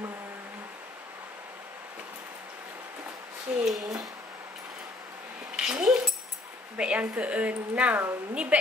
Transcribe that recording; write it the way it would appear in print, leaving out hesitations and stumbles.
Okay. Ni beg yang keenam. Ni beg.